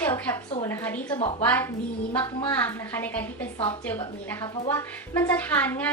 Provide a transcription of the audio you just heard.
จลแคปซูลนะคะที่จะบอกว่าดีมากๆนะคะ ในการที่เป็น softgel แบบนี้นะคะ เพราะว่ามันจะทานง่าย